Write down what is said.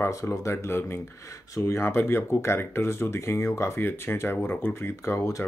Parcel of that learning. So यहाँ पर भी आपको कैरेक्टर्स जो दिखेंगे वो काफ़ी अच्छे हैं, चाहे वो रकुल प्रीत का हो, चाहे